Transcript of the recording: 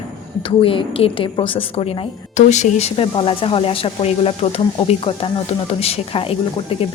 ধুয়ে কেটে প্রসেস করি নাই। তো সেই হিসেবে বলা যায় হলে আসার পর এগুলো প্রথম অভিজ্ঞতা, নতুন নতুন শেখা, এগুলো করতে গিয়ে।